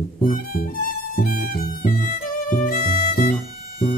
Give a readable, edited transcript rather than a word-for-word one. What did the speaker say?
(no speech)